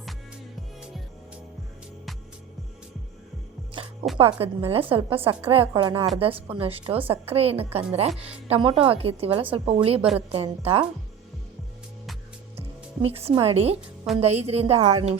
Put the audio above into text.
ಉಪ್ಪು ಹಾಕಿದ್ಮೇಲೆ ಸ್ವಲ್ಪ ಸಕ್ಕರೆ ಹಾಕ್ಕೊಳ್ಳೋಣ, ಅರ್ಧ ಸ್ಪೂನಷ್ಟು. ಸಕ್ಕರೆ ಏನಕ್ಕಂದರೆ ಟೊಮೊಟೊ ಹಾಕಿರ್ತೀವಲ್ಲ, ಸ್ವಲ್ಪ ಹುಳಿ ಬರುತ್ತೆ ಅಂತ. ಮಿಕ್ಸ್ ಮಾಡಿ ಒಂದು 5ರಿಂದ 6 ನಿಮಿಷ.